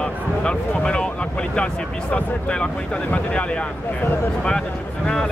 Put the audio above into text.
dal fumo, però la qualità si è vista tutta e la qualità del materiale anche. Sparata eccezionale.